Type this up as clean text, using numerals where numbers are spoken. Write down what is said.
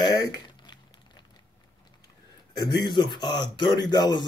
Bag. And these are $30.